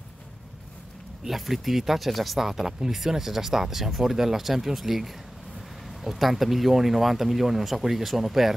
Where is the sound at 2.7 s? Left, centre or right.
Centre.